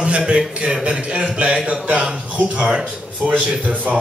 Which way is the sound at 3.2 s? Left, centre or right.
Right.